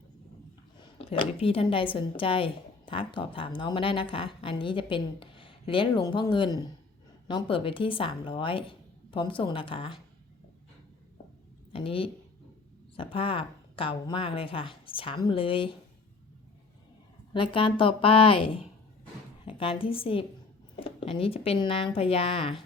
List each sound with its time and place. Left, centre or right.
0.8 s speech: left
11.7 s speech: left
17.3 s speech: centre